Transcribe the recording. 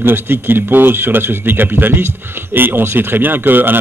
Diagnostic qu'il pose sur la société capitaliste, et on sait très bien qu'un